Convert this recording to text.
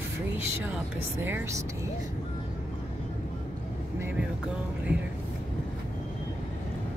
Free shop is there, Steve. Maybe we'll go later.